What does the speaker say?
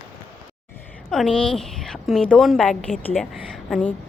आणि मी दोन बॅग घेतल्या आणि.